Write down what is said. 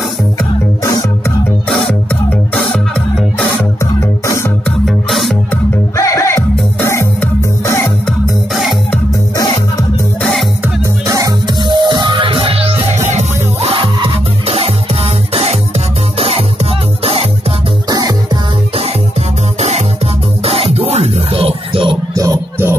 Idol. Top, top, top, top.